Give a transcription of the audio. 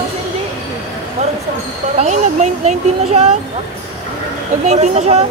Tangin, nag-19 na siya. Nag-19 na siya.